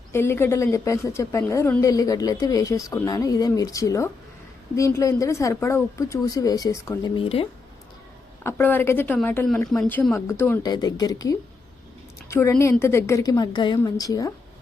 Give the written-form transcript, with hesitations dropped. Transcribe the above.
ఎల్లిగడ్డలు అని చెప్పేసి చెప్పాను కదా, 2 ఎల్లిగడ్డలు అయితే వేసేసుకున్నాను ఇదే మిర్చిలో. దీంట్లో ఏంటంటే సరిపడా ఉప్పు చూసి వేసేసుకోండి మీరే. అప్పటి వరకు అయితే టొమాటోలు మనకు మంచిగా మగ్గుతూ ఉంటాయి దగ్గరికి. చూడండి ఎంత దగ్గరికి మగ్గాయో మంచిగా.